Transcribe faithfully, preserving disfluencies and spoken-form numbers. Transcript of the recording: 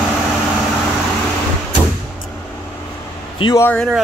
If you are interested